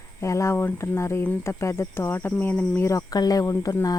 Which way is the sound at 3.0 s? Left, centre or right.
Left.